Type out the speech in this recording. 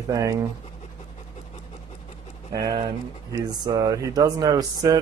Anything. And he does know sit.